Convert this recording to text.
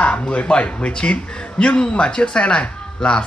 17, 19. Nhưng mà chiếc xe này là